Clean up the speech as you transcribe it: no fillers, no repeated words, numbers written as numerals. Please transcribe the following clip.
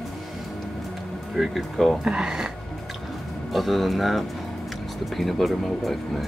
Very good call. Other than that, it's the peanut butter my wife made.